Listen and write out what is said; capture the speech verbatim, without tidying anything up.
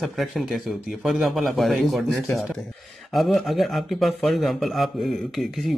Subtraction कैसे होती है। फॉर एग्जांपल आपके पास एक कोऑर्डिनेट सिस्टम है। अब अगर आपके पास फॉर एग्जांपल आप किसी।